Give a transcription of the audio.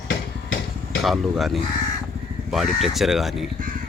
కాళ్ళు కానీ body texture కానీ.